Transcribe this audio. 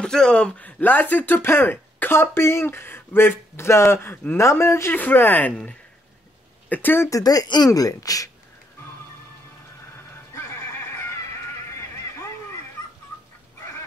Episode of License to Parent, copying with the nominee friend. To the English.